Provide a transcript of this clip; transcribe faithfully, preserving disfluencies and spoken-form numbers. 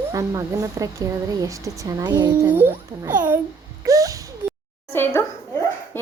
ನನ್ನ ಮಗನ ಹತ್ರ ಕೇಳಿದ್ರೆ ಎಷ್ಟು ಚೆನ್ನಾಗಿ ಹೇಳ್ತಾನೆ ಗೊತ್ತಾ? ಇದು.